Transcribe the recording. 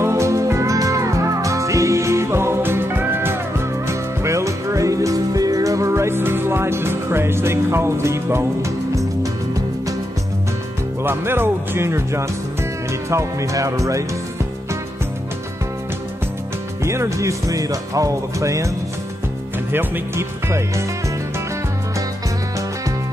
T-Bone. Well, the greatest fear of a racer's life is a crash they call T-Bone. Well, I met old Junior Johnson, and he taught me how to race. He introduced me to all the fans and helped me keep the pace.